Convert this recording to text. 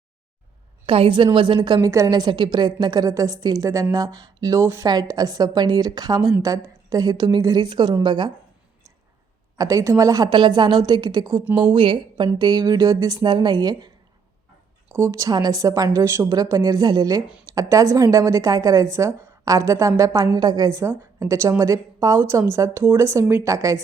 काही जण वजन कमी करण्यासाठी प्रयत्न करत असतील तर त्यांना लो फॅट असं पनीर खा म्हणतात, तर हे तुम्ही घरीच करून बघा. आता इथं मला हाताला जाणवते की ते खूप मऊ आहे, पण ते व्हिडिओ दिसणार नाही आहे. खूप छान असं पांढरं शुभ्र पनीर झालेले. आता त्याच भांड्यामध्ये काय करायचं, अर्धा तांब्या पाणी टाकायचं आणि त्याच्यामध्ये पाव चमचा थोडंसं मीठ टाकायचं.